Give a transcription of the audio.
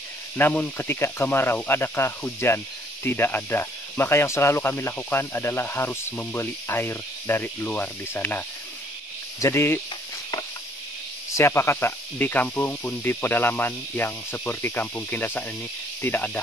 Namun ketika kemarau, adakah hujan? Tidak ada. Maka yang selalu kami lakukan adalah harus membeli air dari luar di sana. Jadi, siapa kata di kampung pun di pedalaman yang seperti Kampung Kindasan ini tidak ada